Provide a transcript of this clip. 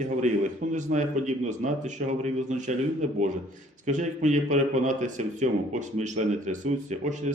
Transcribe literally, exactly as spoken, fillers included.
Гавриїле, хто не знає подібно знати, що Гавриїл означає людина Божа. Скажи, як мені переконатися в цьому, ось мої члени трясуться, очі.